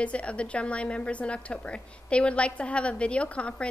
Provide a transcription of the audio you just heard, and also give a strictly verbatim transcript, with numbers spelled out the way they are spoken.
Visit of the drumline members in October. They would like to have a video conference.